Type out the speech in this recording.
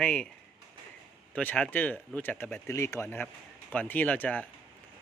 ให้ ตัว charger รู้จักกับแบตเตอรี่ก่อนนะครับ ก่อนที่เราจะ